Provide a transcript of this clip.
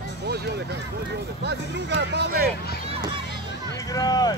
Dođi ovde, kako, dođi ovde. Pazi druga, Pavle! Igraj!